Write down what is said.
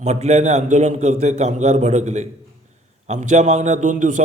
म्हटल्याने आंदोलनकर्ते कामगार भडकले. आमच्या मागण्या 2 दिवसात.